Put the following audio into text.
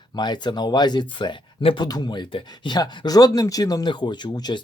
Мається на увазі це. Не подумайте, я жодним чином не хочу участь.